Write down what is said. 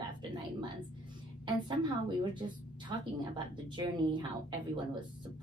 After 9 months. And somehow we were just talking about the journey, how everyone was supportive.